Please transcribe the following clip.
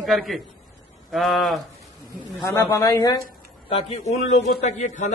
करके खाना बनाई है ताकि उन लोगों तक ये खाना।